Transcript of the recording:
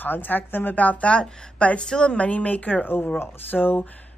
Contact them about that, but it's still a moneymaker overall. So